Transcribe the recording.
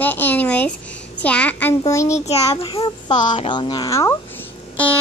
But anyways, so yeah, I'm going to grab her bottle now.